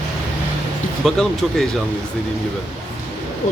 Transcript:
Bakalım, çok heyecanlıyız dediğim gibi.